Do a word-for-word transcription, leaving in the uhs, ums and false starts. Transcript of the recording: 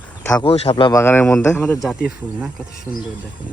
থাকো শাপলা বাগানের মধ্যে। আমাদের জাতীয় ফুল না, কত সুন্দর দেখো।